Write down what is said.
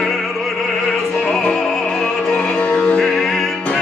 Desolato.